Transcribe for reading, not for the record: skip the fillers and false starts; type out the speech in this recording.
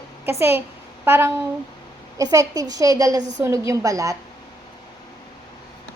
Kasi parang effective siya dahil nasusunog yung balat.